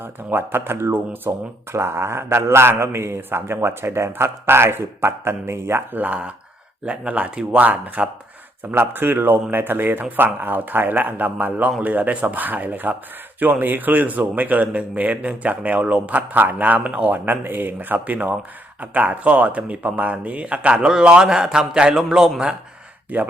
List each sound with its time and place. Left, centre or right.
0.0 s a man's voice: right
5.9 s a man's voice: right
8.7 s a man's voice: right; by 22.3 s centre